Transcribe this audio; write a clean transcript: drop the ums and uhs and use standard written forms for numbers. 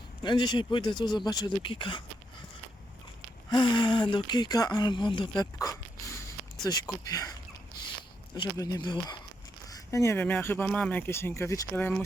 Ja dzisiaj pójdę tu, zobaczę do Kika. Do Kika albo do Pepco. Coś kupię, żeby nie było. Ja nie wiem, ja chyba mam jakieś rękawiczki, ale ja